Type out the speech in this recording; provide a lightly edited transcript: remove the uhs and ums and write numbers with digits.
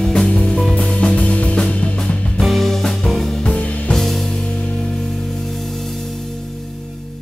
(no speech)